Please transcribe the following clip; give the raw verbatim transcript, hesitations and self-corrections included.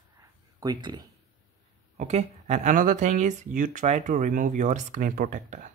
quickly. Okay, and another thing is you try to remove your screen protector.